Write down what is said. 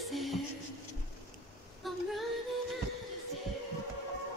I'm running out of air.